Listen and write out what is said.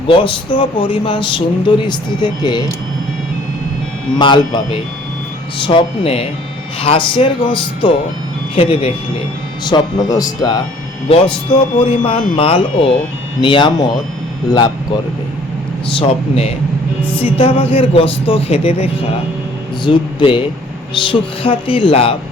গোস্ত পরিমাণ সুন্দরী স্ত্রী থেকে মাল পাবে। স্বপ্নে হাঁসের গোস্ত খেতে দেখলে স্বপ্নদ্রষ্টা গোস্ত পরিমাণ মাল ও নিয়ামত লাভ করবে। স্বপ্নে চিতাবাঘের গোস্ত খেতে দেখা যুদ্ধে সুখ্যাতি লাভ।